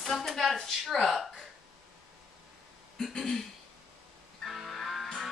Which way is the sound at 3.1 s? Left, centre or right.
Centre.